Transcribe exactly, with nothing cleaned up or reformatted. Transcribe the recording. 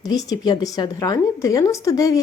двісті п'ятдесят грамів дев'яносто дев'ять.